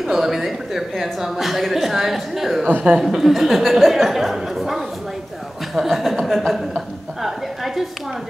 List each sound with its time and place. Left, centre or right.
0.0 s speech: centre
2.6 s a woman's voice: right
3.0 s speech: centre
6.7 s a sound: centre